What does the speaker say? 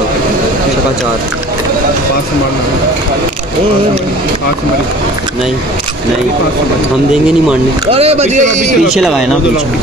छक्का 4। नहीं नहीं, हम देंगे नहीं मारने। अरे बच गई। पीछे लगाए ना, पीछे।